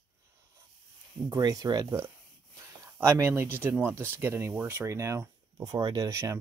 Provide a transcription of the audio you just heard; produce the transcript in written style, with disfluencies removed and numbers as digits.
gray thread, but I mainly just didn't want this to get any worse right now before I did a shampoo.